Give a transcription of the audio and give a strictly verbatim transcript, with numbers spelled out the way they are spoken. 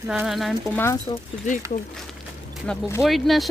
Wala na namin pumasok si Jacob. Naboboard na siya.